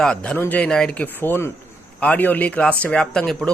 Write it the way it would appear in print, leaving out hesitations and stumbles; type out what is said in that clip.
ధనుంజయ్ నాయుడికి phone audio leak రాష్ట్ర వ్యాప్తంగా ఇప్పుడు.